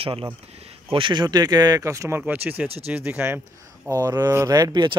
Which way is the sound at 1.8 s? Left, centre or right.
Right.